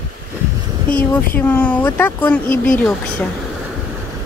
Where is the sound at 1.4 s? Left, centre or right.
Centre.